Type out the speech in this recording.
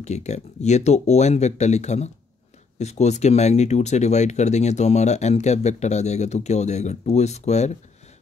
K cap. ये तो O N vector लिखा ना, इसको इसके मैग्नीट्यूड से डिवाइड कर देंगे तो हमारा N cap vector आ जाएगा। तो क्या हो जाएगा, 2 स्क्वायर।